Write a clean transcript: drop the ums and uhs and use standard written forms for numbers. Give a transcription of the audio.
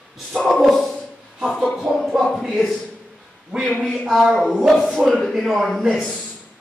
Some of us have to come to a place where we are ruffled in our nest.